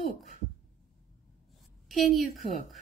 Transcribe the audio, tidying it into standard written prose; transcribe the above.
Cook. Can you cook?